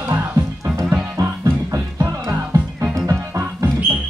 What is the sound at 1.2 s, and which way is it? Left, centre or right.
Music, right.